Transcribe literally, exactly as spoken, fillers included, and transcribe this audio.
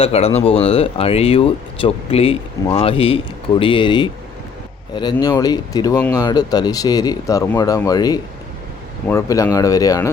കടന്നു പോകുന്നത് അഴിയൂർ, ചൊക്ലി, മാഹി, കൊടിയേരി, എരഞ്ഞോളി, തിരുവങ്ങാട്, തലശ്ശേരി, ധർമ്മടം വഴി മുഴപ്പിലങ്ങാട് വരെയാണ്.